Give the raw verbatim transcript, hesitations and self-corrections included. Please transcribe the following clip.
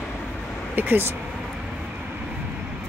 Because